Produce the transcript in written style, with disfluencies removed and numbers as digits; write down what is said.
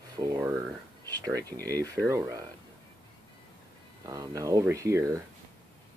For striking a ferro rod. Now over here,